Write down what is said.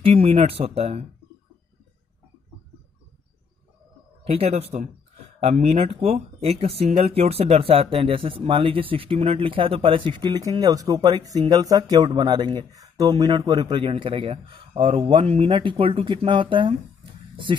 Minutes होता है। ठीक है दोस्तों, अब मिनट को एक सिंगल क्योट से दर्शाते हैं। जैसे मान लीजिए 60 मिनट लिखा है तो पहले 60 लिखेंगे, उसके ऊपर एक सिंगल सा क्योट बना देंगे तो मिनट को रिप्रेजेंट करेगा। और 1 minute equal to कितना होता है?